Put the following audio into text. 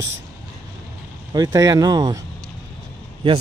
Ahorita ya no. Ya.